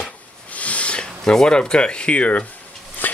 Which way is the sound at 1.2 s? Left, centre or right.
Centre.